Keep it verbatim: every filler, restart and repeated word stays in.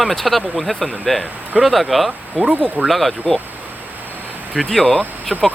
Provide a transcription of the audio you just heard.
처음에 찾아보곤 했었는데, 그러다가 고르고 골라가지고 드디어 슈퍼.